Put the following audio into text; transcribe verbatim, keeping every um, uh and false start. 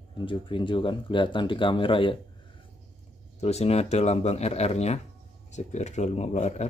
Benjo-benjo kan kelihatan di kamera ya. Terus ini ada lambang R R nya, C B R dua lima puluh R R.